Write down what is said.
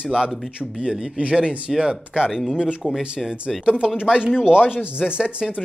Lado B2B ali e gerencia, cara, inúmeros comerciantes aí. Estamos falando de mais de 1.000 lojas, 17 centros.